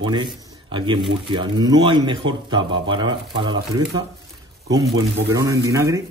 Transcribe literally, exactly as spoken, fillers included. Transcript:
Pone aquí en Murcia. No hay mejor tapa para, para la cerveza que un buen boquerón en vinagre.